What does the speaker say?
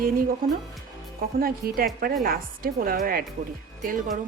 নিই কখনো কখনো ঘিটা একবারে লাস্টে পোলাওয়ে অ্যাড করি। তেল গরম।